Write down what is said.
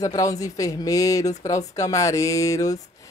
Para os enfermeiros, para os camareiros.